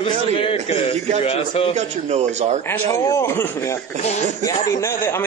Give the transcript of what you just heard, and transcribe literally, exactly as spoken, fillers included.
America. You got your, asshole. You got your Noah's Ark. Asshole. Yeah. Yeah, I didn't know that. I mean.